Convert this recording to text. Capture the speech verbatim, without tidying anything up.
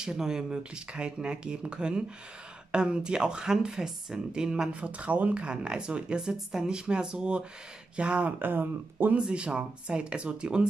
Hier neue Möglichkeiten ergeben können, ähm, die auch handfest sind, denen man vertrauen kann. Also ihr sitzt da nicht mehr so, ja, ähm, unsicher seid, also die Unsicherheit.